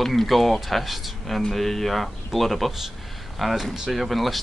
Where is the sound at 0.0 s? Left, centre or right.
Centre.